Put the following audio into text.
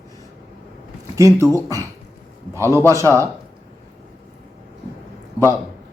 কিন্তু ভালোবাসা বা